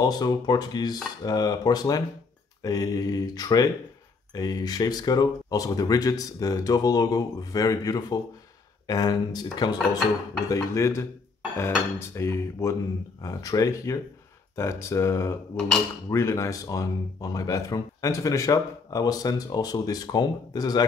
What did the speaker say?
Also Portuguese porcelain, a tray, a shave scuttle, also with the ridges, the Dovo logo, very beautiful. And it comes also with a lid and a wooden tray here that will look really nice on my bathroom. And to finish up, I was sent also this comb. This is